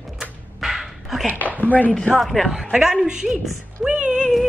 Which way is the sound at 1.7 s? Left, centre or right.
Left.